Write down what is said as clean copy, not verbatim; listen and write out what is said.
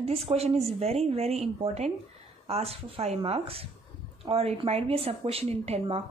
This question is very, very important. Ask for 5 marks, or it might be a sub question in 10 mark.